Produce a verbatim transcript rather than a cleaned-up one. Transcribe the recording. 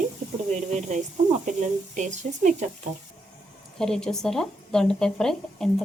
ఇప్పుడు వేడి వేడి రైస్తో మా పిల్లలు టేస్ట్ చేసి మీకు చెప్తారు. కర్రీ చూసారా, దొండకాయ ఫ్రై ఎంత.